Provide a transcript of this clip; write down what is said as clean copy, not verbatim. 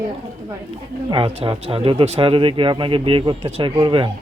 করতে পারে। আচ্ছা আচ্ছা, যৌতুক ছাড়া যদি কেউ আপনাকে বিয়ে করতে চায় করবেন?